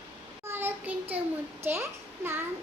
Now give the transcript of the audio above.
ಮಾಡೋಕ್ಕಿಂತ ಮುಂಚೆ ನಾನು.